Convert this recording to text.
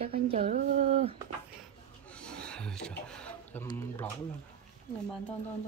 Cái con chữ. Lỗ luôn. Mà.